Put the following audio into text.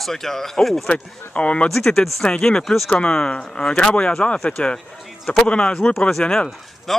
Soccer. Oh, fait on m'a dit que tu étais distingué, mais plus comme un grand voyageur, fait que t'as pas vraiment joué professionnel. Non,